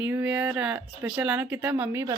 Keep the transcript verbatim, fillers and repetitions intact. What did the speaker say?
New year special ಅನ್ನೋಕ್ಕಿಂತ mummy.